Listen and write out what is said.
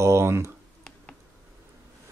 On.